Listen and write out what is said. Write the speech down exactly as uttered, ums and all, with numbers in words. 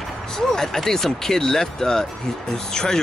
I, I think some kid left uh, his, his treasure.